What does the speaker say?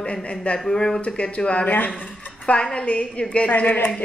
And that we were able to get you out. And finally, you get Finally.